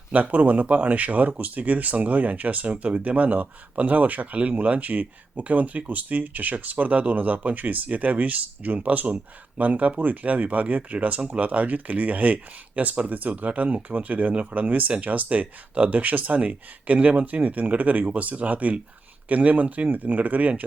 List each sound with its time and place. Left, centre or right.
0.1 s speech: right